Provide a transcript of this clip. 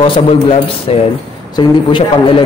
Disposable gloves, ayan. So hindi po siya pang